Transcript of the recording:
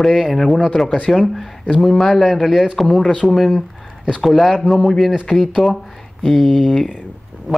En alguna otra ocasión. Es muy mala, en realidad es como un resumen escolar, no muy bien escrito y bueno,